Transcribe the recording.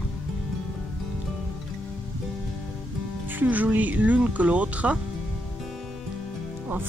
Plus jolie l'une que l'autre. En